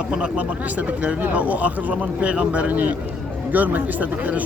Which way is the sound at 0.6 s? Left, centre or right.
Right.